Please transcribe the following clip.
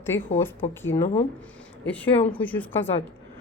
Тихого, спокійного. І що я вам хочу сказати?